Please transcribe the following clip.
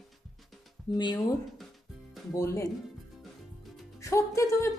mayor বললেন, সত্যি তুমি